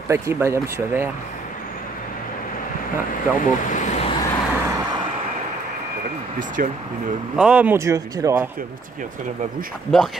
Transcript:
Petit bonhomme chevert. Ah, corbeau. Une bestiole, une Oh mon dieu, quelle horreur. Petite moustique qui est entrée dans ma bouche. Burk.